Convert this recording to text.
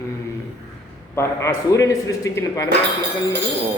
ఆ సూర్యుని సృష్టించిన పరమాత్మను మనం.